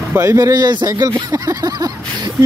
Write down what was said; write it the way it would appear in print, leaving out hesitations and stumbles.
भाई मेरे ये साइकिल।